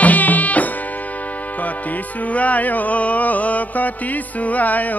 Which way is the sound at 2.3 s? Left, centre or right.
Left.